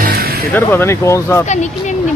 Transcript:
इधर पता नहीं कौन सा। इसका निकनेम।